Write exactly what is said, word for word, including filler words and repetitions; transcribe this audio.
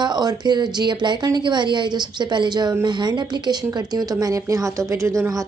और फिर जी अप्लाई करने की बारी आई तो सबसे पहले जब मैं हैंड एप्लीकेशन करती हूँ तो मैंने अपने हाथों पे जो दोनों हाथ।